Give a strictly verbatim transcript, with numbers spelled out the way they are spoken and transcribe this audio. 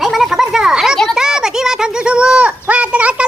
મને ખબર છે. અરે ભૂપતા, બધી વાત સમજુ છું હું. કોઈ આજકાલ.